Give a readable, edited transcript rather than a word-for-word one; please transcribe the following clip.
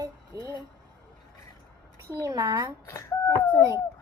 했지. 피만 했으니까.